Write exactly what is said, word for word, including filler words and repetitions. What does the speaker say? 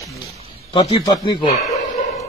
पति पत्नी को।